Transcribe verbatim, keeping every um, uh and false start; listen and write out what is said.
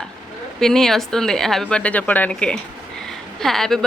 పిన్ని వస్తుంది happy birthday చెప్పడానికి. హ్యాపీ.